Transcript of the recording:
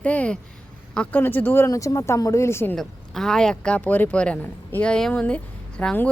అంటే అక్కడ నుంచి దూరం నుంచి మా తమ్ముడు పిలిచిండు, హాయ్ అక్క పోరి పోరి అని. ఇక ఏముంది, రంగు.